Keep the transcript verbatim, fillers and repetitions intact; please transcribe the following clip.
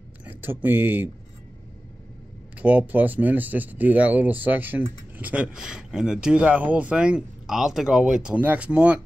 It took me twelve plus minutes just to do that little section. And to do that whole thing, I'll think I'll wait till next month.